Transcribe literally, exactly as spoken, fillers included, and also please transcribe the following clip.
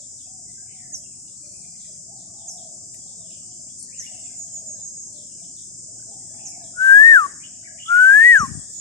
(no speech)